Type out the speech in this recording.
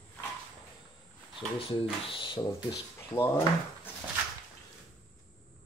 So this is some of this ply.